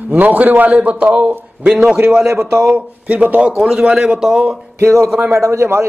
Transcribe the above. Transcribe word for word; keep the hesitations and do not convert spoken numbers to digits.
नौकरी वाले बताओ, बिन नौकरी वाले बताओ, फिर बताओ कॉलेज वाले बताओ, फिर उतना मैडम जी हमारे।